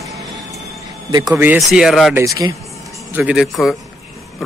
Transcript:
देखो भी ये CR rod है इसकी, जो कि देखो।